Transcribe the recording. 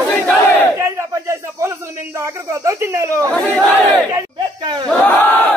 పనిచేసిన పోలీసుల మీద అగ్రకుల దౌర్జన్యాలు. అంబేద్కర్.